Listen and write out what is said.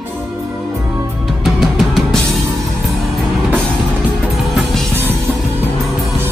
(no speech)